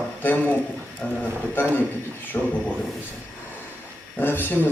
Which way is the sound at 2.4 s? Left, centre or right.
Centre.